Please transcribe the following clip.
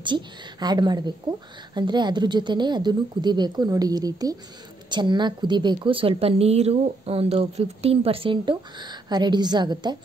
Add ಮಾಡಬೇಕು. ಅಂದರೆ ಅದ್ರ ಜೊತೆನೇ ಅದನ್ನು ಕುದಿಬೇಕು. ನೋಡಿ, ಈ ರೀತಿ ಚೆನ್ನಾಗಿ ಕುದಿಬೇಕು. ಸ್ವಲ್ಪ ನೀರು ಒಂದು 15% ರೆಡ್ಯೂಸ್ ಆಗುತ್ತೆ.